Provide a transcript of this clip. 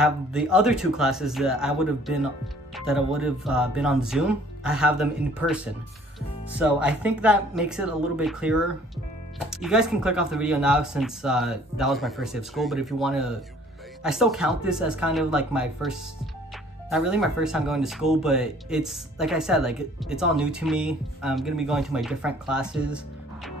Have the other two classes that I would have been on Zoom, I have them in person. So I think that makes it a little bit clearer. You guys can click off the video now since that was my first day of school, but if you want to, I still count this as kind of like my first, not really my first time going to school, but it's, like I said, like it's all new to me. I'm gonna be going to my different classes.